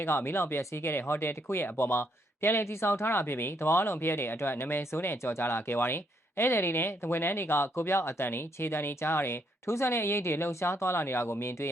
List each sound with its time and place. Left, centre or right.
0.0 s speech: left